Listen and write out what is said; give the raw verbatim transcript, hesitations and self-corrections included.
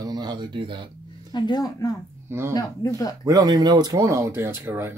I don't know how they do that. I don't know. No. No, new book. We don't even know what's going on with Dansko right now.